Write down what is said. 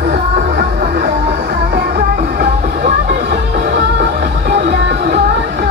红红的笑脸温暖我的心窝，点亮我。